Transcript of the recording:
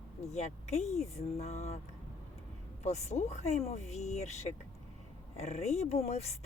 М'який знак. Послухаймо віршик. Рибу ми в